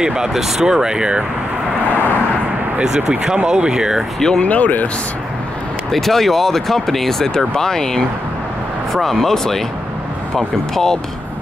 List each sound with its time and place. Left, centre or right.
0.0 s speech: centre
2.8 s speech: centre
4.4 s speech: left
5.9 s speech: centre